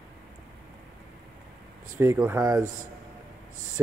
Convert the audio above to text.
This vehicle has